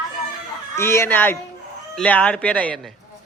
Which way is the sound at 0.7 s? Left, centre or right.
Centre.